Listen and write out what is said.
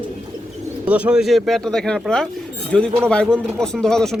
দর্শক, এই যে পেয়ারটা দেখেন আপনারা, যদি কোনো ভাই বন্ধুর পছন্দ হয় দর্শক।